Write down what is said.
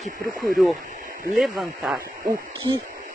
Que procurou levantar o que